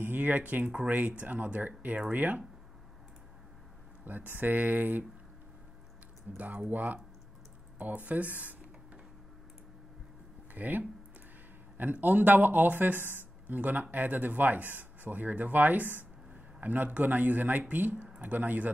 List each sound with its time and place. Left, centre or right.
0.0 s speech: right
4.0 s speech: right
6.3 s speech: right
10.5 s speech: right